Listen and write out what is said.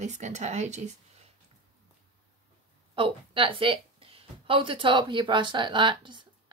This is going to take ages. Oh, that's it. Hold the top of your brush like that. Just